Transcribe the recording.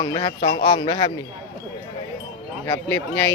นะครับ สองอ่องนะครับนี่ นี่ครับ เล็บใหญ่